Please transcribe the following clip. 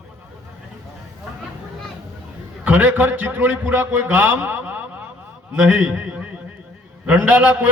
ખરેખર ચિત્રોલીપુરા કોઈ ગામ નહીં, રંડાલા કોઈ.